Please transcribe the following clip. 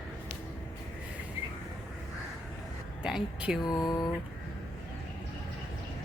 Thank you.